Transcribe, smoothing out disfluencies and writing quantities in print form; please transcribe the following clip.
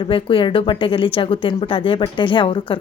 ಬರಬೇಕು, ಎರಡು ಬಟ್ಟೆ ಗಲೀಜಾಗುತ್ತೆ ಅಂದ್ಬಿಟ್ಟು ಅದೇ ಬಟ್ಟೆಲೇ ಅವರು.